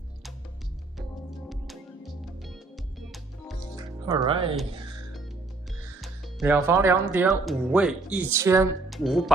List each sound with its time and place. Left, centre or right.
1.5 s music: centre
4.0 s speech: centre
5.9 s speech: centre
8.8 s speech: centre